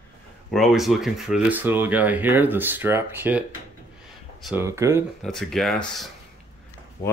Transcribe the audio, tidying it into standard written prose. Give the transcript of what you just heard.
We're always looking for this little guy here, the strap kit. So good, that's a gas.